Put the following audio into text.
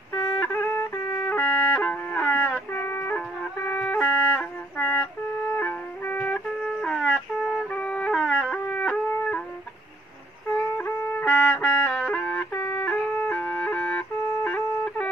(no speech)